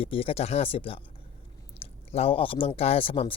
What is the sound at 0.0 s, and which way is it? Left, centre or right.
Speech, left.